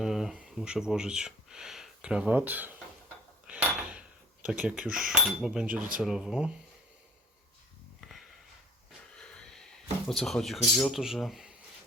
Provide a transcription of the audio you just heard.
Muszę włożyć krawat. Tak jak już, bo będzie docelowo. O co chodzi? Chodzi o to, że